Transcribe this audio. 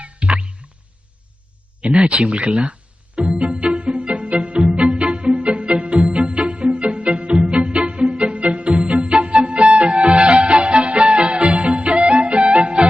என்ன ஆச்சு உங்களுக்கெல்லாம்?